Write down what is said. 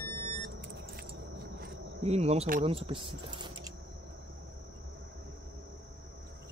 Y nos vamos a guardar nuestra piececita.